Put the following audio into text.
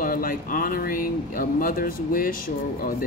Are like honoring a mother's wish or